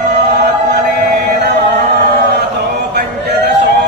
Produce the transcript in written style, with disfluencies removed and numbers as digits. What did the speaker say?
ఆత్మనే నమః. పంచదశో.